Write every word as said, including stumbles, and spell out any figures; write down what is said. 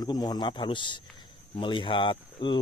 Mohon maaf harus melihat.